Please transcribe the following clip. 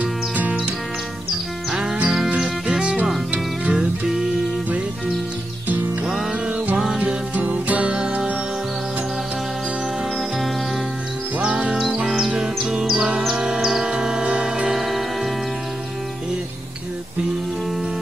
And if this one could be with you, what a wonderful world. What a wonderful world it could be.